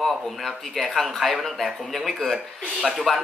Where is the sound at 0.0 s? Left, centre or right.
Centre.